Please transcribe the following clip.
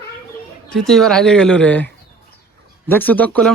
তুই তো এবার হারিয়ে গেল রে। দেখছো তো করলাম।